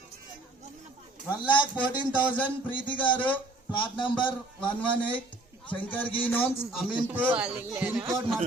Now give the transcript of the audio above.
1,14,000 Preethi గారు, plot number 118, Shankar Green Homes, Ameenpur, pin code.